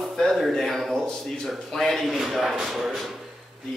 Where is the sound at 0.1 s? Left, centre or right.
Centre.